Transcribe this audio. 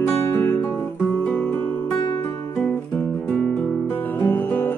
(no speech)